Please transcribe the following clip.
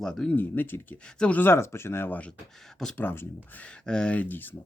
Владою. Ні, не тільки. Це вже зараз починає важити по-справжньому. Дійсно.